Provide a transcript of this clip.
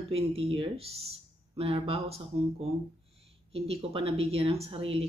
20 years, manarbaho sa Hong Kong, hindi ko pa nabigyan ng sarili.